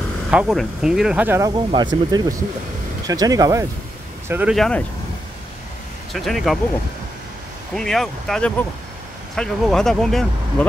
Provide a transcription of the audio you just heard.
각오를 궁리를 하자라고 말씀을 드리고 있습니다. 천천히 가봐야죠. 서두르지 않아야죠. 천천히 가보고 궁리하고 따져보고 살펴보고 하다 보면 뭐가